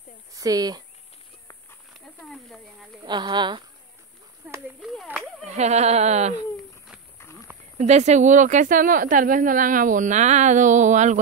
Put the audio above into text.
Sí. Esa mira bien alegre. Ajá. Alegría. De seguro que esta no, tal vez no la han abonado o algo.